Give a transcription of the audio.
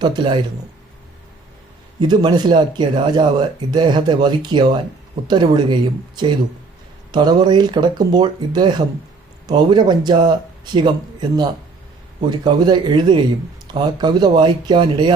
ത്തിലായിരുന്നു. ഇത് മനസ്സിലാക്കിയ രാജാവ് ഇദ്ദേഹത്തെ വധിക്കുവാൻ ഉത്തരവിടുകയും ചെയ്തു. തടവറയിൽ കിടക്കുമ്പോൾ ഇദ്ദേഹം പൗരപഞ്ചാശികം എന്ന ഒരു കവിത എഴുതുകയും ആ കവിത വായിക്കാനിടയാ.